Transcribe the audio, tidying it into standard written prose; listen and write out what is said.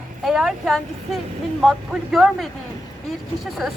Eğer kendisinin makbul görmediği bir kişi söz